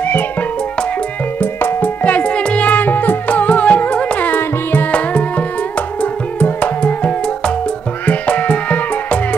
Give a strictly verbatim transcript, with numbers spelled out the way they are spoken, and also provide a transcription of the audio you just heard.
Kesenian tuturunan ieu.